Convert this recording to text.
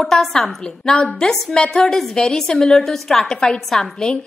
Quota sampling. Now this method is very similar to stratified sampling.